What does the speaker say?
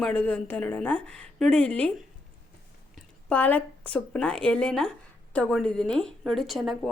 ಮಾಡೋದು ಅಂತ ನೋಡೋಣ. ನೋಡಿ, ಇಲ್ಲಿ ಪಾಲಕ್ ಸೊಪ್ಪನ್ನ ಎಲೆನ ತಗೊಂಡಿದ್ದೀನಿ. ನೋಡಿ, ಚೆನ್ನಾಗಿ.